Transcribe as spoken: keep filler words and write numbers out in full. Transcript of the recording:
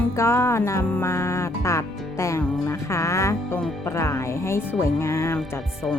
ก็นำมาตัดแต่งนะคะ ตรงปลายให้สวยงามจัดทรง